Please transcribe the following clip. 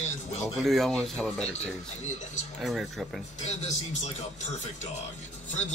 Hopefully the other ones have a better taste. I ain't really tripping. Panda seems like a perfect dog. Friendly.